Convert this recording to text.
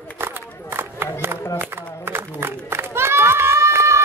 Takže opravka Hrotků.